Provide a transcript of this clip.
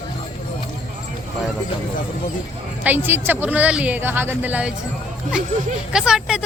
पाहायला चाललो. ताईंची इच्छा पूर्ण झाली आहे का हा गंध लावायची? कसं वाटतंय?